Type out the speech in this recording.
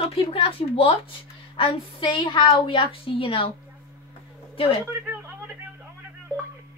So people can actually watch and see how we actually, you know, do it. I want to build.